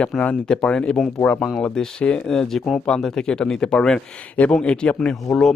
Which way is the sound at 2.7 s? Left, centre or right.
Centre.